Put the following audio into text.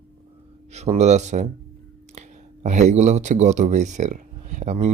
সুন্দর আছে। আর এইগুলো হচ্ছে গত বেসের। আমি।